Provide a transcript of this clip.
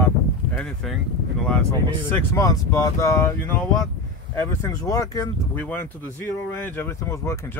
Anything in the last almost 6 months, but you know what? Everything's working. We went to the zero range. Everything was working just.